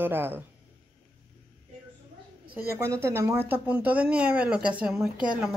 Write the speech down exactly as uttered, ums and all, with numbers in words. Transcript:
Dorado. O sea, ya cuando tenemos este punto de nieve, lo que hacemos es que lo